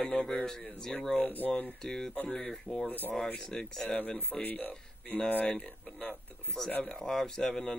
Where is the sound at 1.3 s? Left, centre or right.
Left.